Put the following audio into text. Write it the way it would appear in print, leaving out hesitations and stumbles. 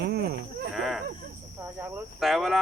แต่เวลา